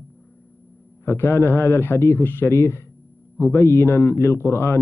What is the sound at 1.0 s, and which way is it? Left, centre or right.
A man's voice, left.